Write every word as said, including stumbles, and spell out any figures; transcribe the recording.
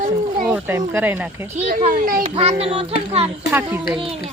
Over time કરાવી નાખે, એટલે થાકી જાય.